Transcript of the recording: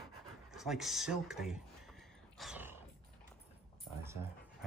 It's like silk. They.